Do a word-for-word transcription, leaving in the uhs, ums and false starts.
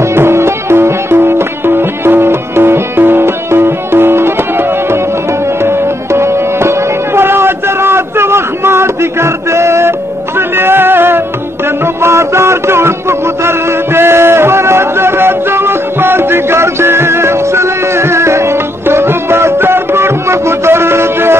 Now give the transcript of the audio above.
راځه راځه وخت مازدیګر دی څلې د نو بازار جوړ په ګودر دی. راځه راځه وخت مازدیګر دی څلې د نو بازار جوړ په ګودر دی.